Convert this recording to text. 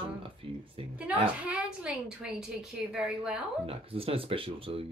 A few things. They're not handling 22Q very well. No, because there's no specialty.